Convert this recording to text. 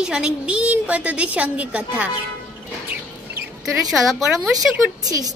অনেক দিন পর তোদের সঙ্গে কথা। তোরা সলা পরামর্শ করছিস।